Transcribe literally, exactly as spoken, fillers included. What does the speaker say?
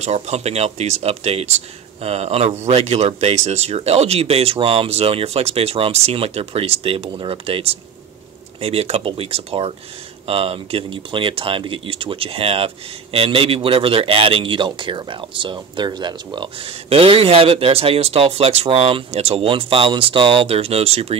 Are pumping out these updates uh, on a regular basis. Your L G-based ROMs, though, and your Flex-based ROMs seem like they're pretty stable in their updates, maybe a couple weeks apart, um, giving you plenty of time to get used to what you have, and maybe whatever they're adding you don't care about. So there's that as well. But there you have it. There's how you install FlexROM. It's a one-file install. There's no super